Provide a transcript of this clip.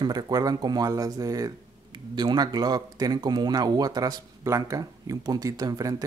Que me recuerdan como a las de una Glock. Tienen como una U atrás blanca y un puntito enfrente.